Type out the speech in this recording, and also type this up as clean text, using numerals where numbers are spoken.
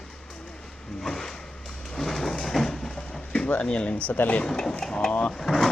ว่าอันนี้อะไร สแตนเลส อ๋อ